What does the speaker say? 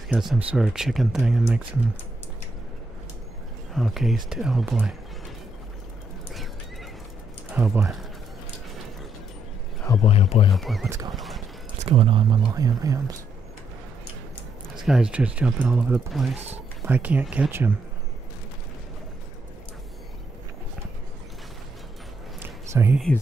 He's got some sort of chicken thing that makes him... Okay, he's oh boy. Oh boy. Oh boy, oh boy, oh boy, what's going on? What's going on, my little ham hams? This guy's just jumping all over the place. I can't catch him. So he's